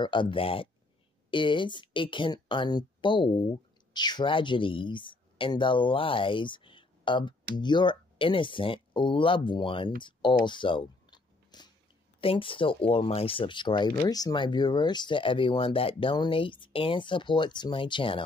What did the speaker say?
Of that is it can unfold tragedies in the lives of your innocent loved ones also. Thanks to all my subscribers, my viewers, to everyone that donates and supports my channel.